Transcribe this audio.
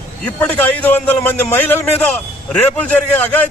ఇప్పటికి 500 మంది మహిళల మీద రేపులు జరిగే.